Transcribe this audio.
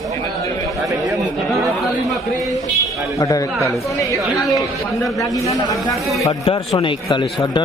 1841. 1841, 18.